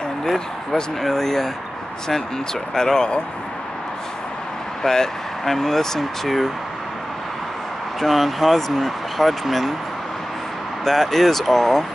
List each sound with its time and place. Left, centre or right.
1.0 s speech: centre
2.7 s speech: centre
4.8 s speech: centre
8.0 s speech: centre
10.9 s speech: centre